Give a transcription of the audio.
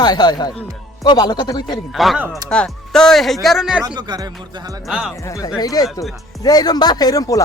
হয় হয় হয়, ও ভালো কথা কইতে পারি কিন্তু। হ্যাঁ, তো এই কারণে আর কি, এইটাই তো যে এইরকম বাপ এইরকম পোলা।